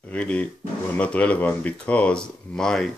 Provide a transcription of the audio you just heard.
really were not relevant because my